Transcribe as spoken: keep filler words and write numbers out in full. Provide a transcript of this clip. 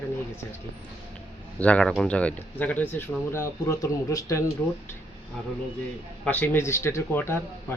নিয়ে গেছে আর কি। জায়গাটা কোন জায়গায় এটা? জায়গাটা হচ্ছে সোনামুড়া পুরাতন motor stand road, আর হলো যে পাশে ম্যাজিস্ট্রেটের কোয়ার্টার।